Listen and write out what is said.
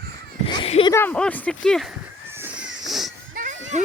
І там ось такі.